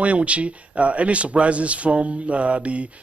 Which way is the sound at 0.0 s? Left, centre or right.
Right.